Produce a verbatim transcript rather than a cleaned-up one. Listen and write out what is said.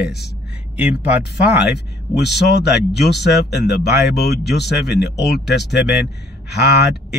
In part five, we saw that Joseph in the Bible, Joseph in the Old Testament, had a